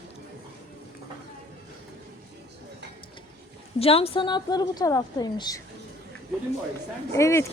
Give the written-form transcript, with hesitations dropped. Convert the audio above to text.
Cam sanatları bu taraftaymış. Evet.